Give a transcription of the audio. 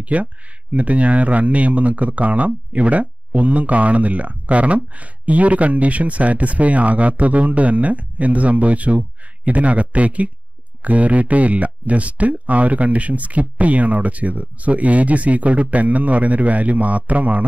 എന്നിട്ട് ഞാൻ റൺ ചെയ്യുമ്പോൾ നിങ്ങൾക്ക് കാണാം ഇവിടെ ഒന്നും കാണുന്നില്ല. കാരണം ഈ ഒരു കണ്ടീഷൻ സാറ്റിസ്ഫൈ ആകാത്തത് കൊണ്ട് തന്നെ എന്ത് സംഭവിച്ചു, ഇതിനകത്തേക്ക് കയറിയിട്ടേ ഇല്ല. ജസ്റ്റ് ആ ഒരു കണ്ടീഷൻ സ്കിപ്പ് ചെയ്യാണ് അവിടെ ചെയ്തത്. So age is equal to 10 എന്ന് പറയുന്നൊരു വാല്യൂ മാത്രമാണ്.